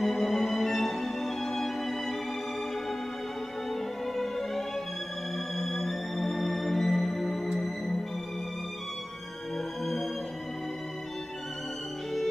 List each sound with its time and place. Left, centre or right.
0.0 s music: centre
4.2 s music: centre